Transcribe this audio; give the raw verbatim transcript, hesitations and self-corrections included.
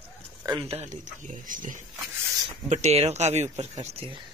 अंडा नहीं दिया इसने। बटेरों का भी ऊपर करते हैं।